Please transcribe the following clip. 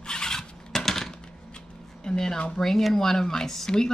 And then I'll bring in one of my sweet